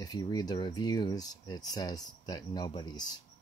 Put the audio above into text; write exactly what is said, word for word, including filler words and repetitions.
If you read the reviews, it says that nobody's